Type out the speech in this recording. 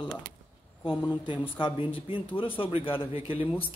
Lá. Como não temos cabine de pintura, sou obrigado a ver aquele mosquito.